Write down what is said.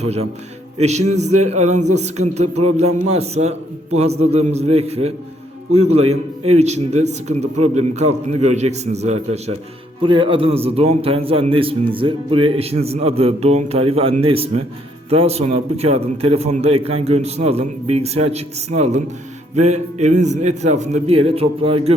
Hocam, eşinizle aranızda sıkıntı, problem varsa bu hazırladığımız vekfi uygulayın. Ev içinde sıkıntı, problemin kalktığını göreceksiniz arkadaşlar. Buraya adınızı, doğum tarihinizi, anne isminizi, buraya eşinizin adı, doğum tarihi ve anne ismi. Daha sonra bu kağıdın telefonda ekran görüntüsünü alın, bilgisayar çıktısını alın ve evinizin etrafında bir yere toprağa gömün.